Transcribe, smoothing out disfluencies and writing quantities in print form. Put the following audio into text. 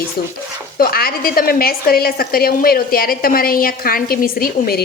તો આ રીતે તમે મેશ કરેલા સક્કરિયા ઉમેરો ત્યારે જ તમારે અહીંયા ખાંડ કે મિશ્રી ઉમેરી.